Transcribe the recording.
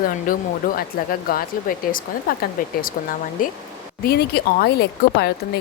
2, 3 అట్లాగా ఘాట్లు పెట్టేసుకొని పక్కన పెట్టేసుకుందామండి. దీనికి ఆయిల్ ఎక్కువ పడుతుంది.